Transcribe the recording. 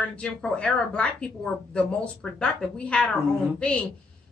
The Jim Crow era, black people were the most productive. We had our own thing.